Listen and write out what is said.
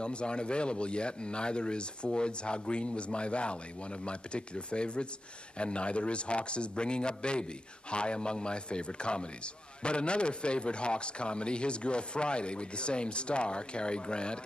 Films aren't available yet, and neither is Ford's How Green Was My Valley, one of my particular favorites, and neither is Hawks's Bringing Up Baby, high among my favorite comedies. But another favorite Hawks comedy, His Girl Friday, with the same star, Cary Grant,